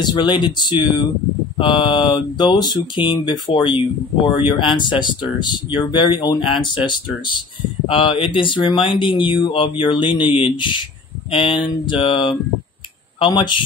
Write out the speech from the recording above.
Is related to those who came before you or your ancestors, your very own ancestors. It is reminding you of your lineage and how much.